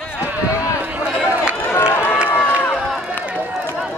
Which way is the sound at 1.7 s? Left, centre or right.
Left.